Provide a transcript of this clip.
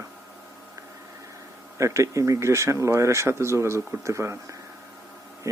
একটা ইমিগ্রেশন লয়ারের সাথে যোগাযোগ করতে পারেন।